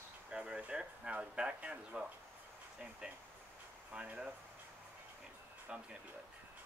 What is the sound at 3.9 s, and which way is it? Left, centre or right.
Speech, centre.